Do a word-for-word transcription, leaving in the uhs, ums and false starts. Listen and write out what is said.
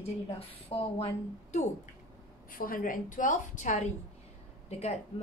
Jadilah four one two. four hundred twelve cari dekat.